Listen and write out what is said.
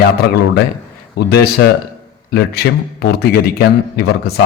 യാത്രകളുടെ ഉദ്ദേശ ലക്ഷ്യം പൂർത്തീകരിക്കാൻ ഇവർക്ക്.